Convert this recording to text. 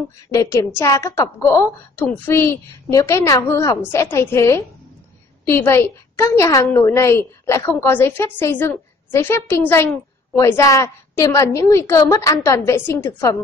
để kiểm tra các cọc gỗ, thùng phi, nếu cái nào hư hỏng sẽ thay thế. Tuy vậy, các nhà hàng nổi này lại không có giấy phép xây dựng, giấy phép kinh doanh. Ngoài ra, tiềm ẩn những nguy cơ mất an toàn vệ sinh thực phẩm.